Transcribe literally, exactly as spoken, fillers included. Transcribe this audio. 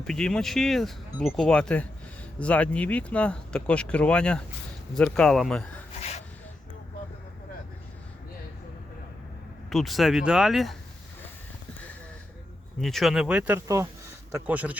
Підіймачі, блокувати задні вікна, також керування дзеркалами. Тут все в ідеалі, нічого не витерто. Також.